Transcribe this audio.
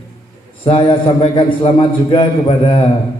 Saya sampaikan selamat juga kepada